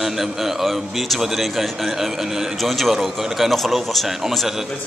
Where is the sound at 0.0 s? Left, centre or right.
Centre.